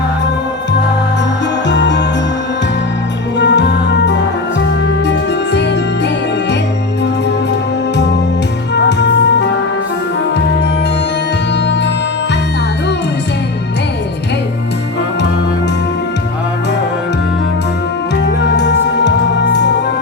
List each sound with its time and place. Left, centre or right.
1.6 s music: left
3.3 s music: left
8.7 s music: left
18.5 s music: left